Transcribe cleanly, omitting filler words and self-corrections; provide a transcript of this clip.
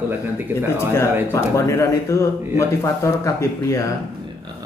Lagi nanti kita itu juga Pak Poniran itu motivator KB Pria.